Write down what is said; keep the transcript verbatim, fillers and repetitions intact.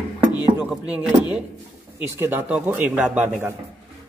ये जो कपलिंग है ये इसके दांतों को एक दांत बाहर निकाल।